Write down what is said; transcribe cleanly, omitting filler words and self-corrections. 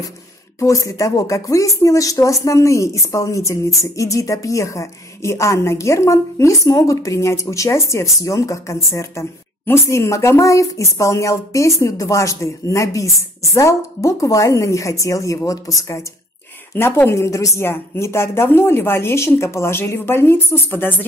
После того, как выяснилось, что основные исполнительницы Эдита Пьеха и Анна Герман не смогут принять участие в съемках концерта. Муслим Магомаев исполнял песню дважды на бис. Зал буквально не хотел его отпускать. Напомним, друзья, не так давно Льва Лещенко положили в больницу с подозрением.